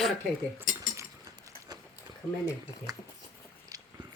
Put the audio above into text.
이렇게 해야 돼. 그만해 돼.